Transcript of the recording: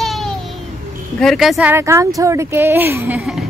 घर का सारा काम छोड़ के।